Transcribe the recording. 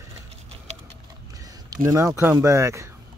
And then I'll come back.